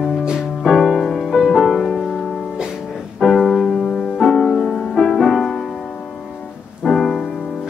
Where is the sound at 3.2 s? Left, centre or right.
Centre.